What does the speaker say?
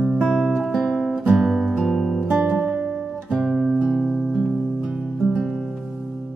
(no speech)